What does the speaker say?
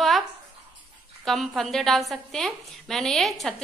आप कम फंदे डाल सकते हैं। मैंने ये 36।